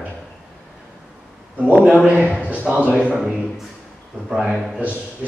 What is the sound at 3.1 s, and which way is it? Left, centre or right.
Speech, centre.